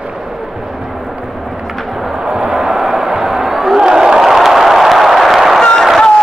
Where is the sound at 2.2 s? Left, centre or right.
Centre.